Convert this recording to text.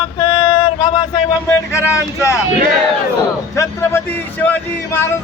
Doctor Babasaheb आंबेडकरांचा, छत्रपती शिवाजी महाराज.